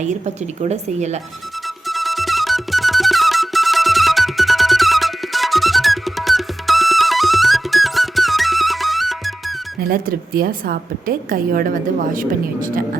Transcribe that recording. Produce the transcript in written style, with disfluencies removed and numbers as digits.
தயிர் பச்சடி கூட செய்யலை. நல்லா திருப்தியாக சாப்பிட்டு கையோடு வந்து வாஷ் பண்ணி வச்சுட்டேன்.